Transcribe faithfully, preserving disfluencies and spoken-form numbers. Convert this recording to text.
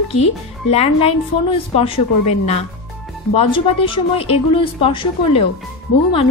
কি ল্যান্ডলাইন ফোনও স্পর্শ করবেন না। বজ্রপাতের সময় এগুলো স্পর্শ করলেও বহু মানুষ।